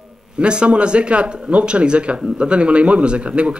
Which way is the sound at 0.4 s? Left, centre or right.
Right.